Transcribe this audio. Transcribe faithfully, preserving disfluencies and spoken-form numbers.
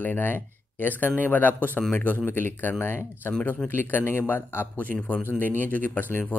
लेना है। यस करने के बाद आपको सबमिट के ऑप्शन में क्लिक करना है। सबमिट ऑप्शन में क्लिक करने के बाद आपको कुछ इन्फॉर्मेशन देनी है जो कि पर्सनल इन्फॉर्मेशन।